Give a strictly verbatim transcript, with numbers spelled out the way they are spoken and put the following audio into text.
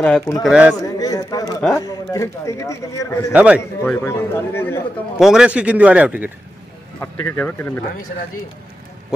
है कौन करे है? है भाई कोई कोई कांग्रेस की किन दीवार है टिकट? अब टिकट क्या कितने मिला?